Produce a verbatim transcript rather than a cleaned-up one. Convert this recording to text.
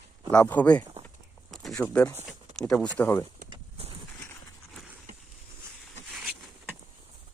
লাভ হবে কৃষকদের? এটা বুঝতে হবে।